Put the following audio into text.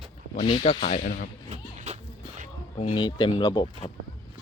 วันนี้ก็ขายแล้วนะครับ พรุ่งนี้เต็มระบบครับ